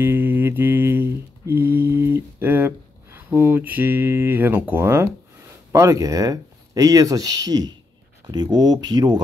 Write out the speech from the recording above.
D, E, F, G 해놓고 빠르게 A에서 C 그리고 B로.